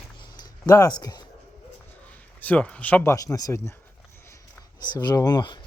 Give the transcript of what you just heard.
Да, Аска. Все, шабаш на сьогодні. Якщо вже воно.